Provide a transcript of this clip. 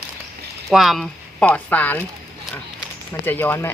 ความปลอดสาร มันจะย้อนไหม